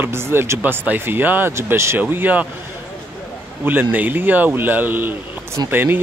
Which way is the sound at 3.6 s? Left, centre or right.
Right.